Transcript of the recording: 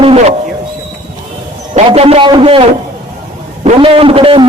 ಯಾಕಂದ್ರೆ ಅವ್ರಿಗೆ ಎಲ್ಲೋ ಒಂದ್ ಕಡೆ.